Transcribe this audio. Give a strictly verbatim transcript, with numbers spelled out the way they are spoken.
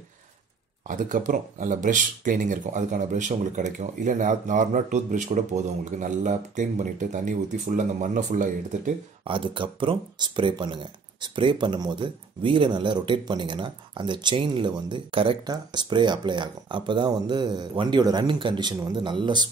அதுக்கப்புறம் நல்ல brush cleaning இருக்கும், அதுக்கான ப்ரஷ் உங்களுக்கு கிடைக்கும். இல்லை நார்மலாக டூத் ப்ரஷ் கூட போதும் உங்களுக்கு. நல்லா க்ளீன் பண்ணிவிட்டு தண்ணி ஊற்றி ஃபுல்லாக அந்த மண்ணை ஃபுல்லாக எடுத்துகிட்டு அதுக்கப்புறம் ஸ்ப்ரே பண்ணுங்கள். ஸ்ப்ரே பண்ணும்போது வீலை நல்லா ரொட்டேட் பண்ணிங்கன்னா அந்த செயினில் வந்து கரெக்டாக ஸ்ப்ரே அப்ளை ஆகும். அப்போ தான் வந்து வண்டியோட ரன்னிங் கண்டிஷன் வந்து நல்லா.